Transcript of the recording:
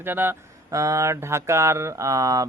যারা ঢাকার